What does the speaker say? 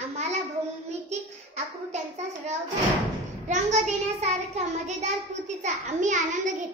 आम्हाला भौमितिक आकृत्यांचा सराव झाला. रंग देण्यासारख्या मजेदार कृतीचा आम्ही आनंद घेतला.